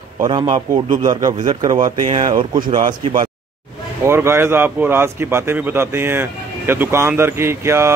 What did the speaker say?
और हम आपको उर्दू बाज़ार का विज़िट करवाते हैं और कुछ राज की बात, और गाइस आपको राज की बातें भी बताते हैं कि दुकानदार की क्या।